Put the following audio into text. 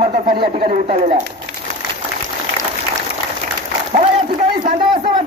मतासाठी या ठिकाणी उतरलेला आहे. मला या ठिकाणी सांगावं असं.